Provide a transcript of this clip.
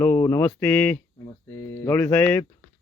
Hello, नमस्ते. नमस्ते. गवळी साहेब.